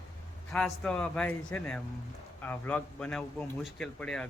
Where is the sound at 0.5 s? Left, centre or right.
Centre.